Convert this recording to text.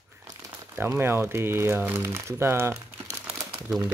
Táo mèo thì chúng ta dùng.